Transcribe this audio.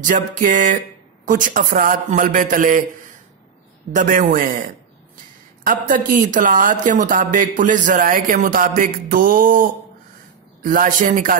जबकि कुछ अफराद मलबे तले दबे हुए हैं। अब तक की इत्तलाआत के मुताबिक, पुलिस ज़राए के मुताबिक 2 लाशें निकाली।